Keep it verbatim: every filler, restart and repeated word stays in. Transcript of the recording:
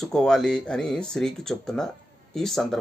అని శ్రీకి చెప్తున్న ఈ సందర్భం.